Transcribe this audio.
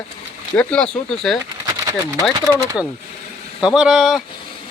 એટલા શુદ્ધ છે કે માઇક્રોન્યુટન તમારા.